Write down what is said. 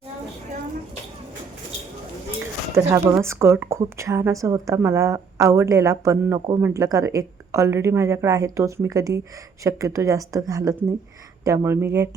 तर हा बघा स्कर्ट खूप छान असा होता, मला आवडलेला, पण नको म्हटलं कारण एक ऑलरेडी माझ्याकडे आहे, तोच मी कधी शक्यतो जास्त घालत नाही, त्यामुळे मी घेतला.